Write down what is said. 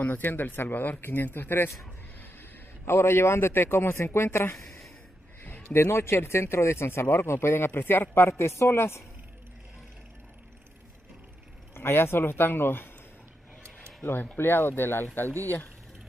Conociendo El Salvador 503. Ahora llevándote cómo se encuentra de noche el centro de San Salvador, como pueden apreciar, partes solas. Allá solo están los empleados de la alcaldía.